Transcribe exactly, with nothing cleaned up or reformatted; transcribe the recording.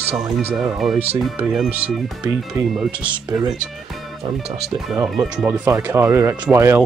Signs there, R A C, B M C, B P Motor Spirit. Fantastic. Now, a much modified car here, X Y L.